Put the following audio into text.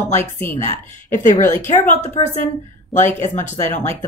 Like seeing that. If they really care about the person, like as much as I don't like the